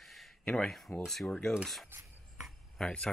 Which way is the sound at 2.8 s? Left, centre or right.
Centre.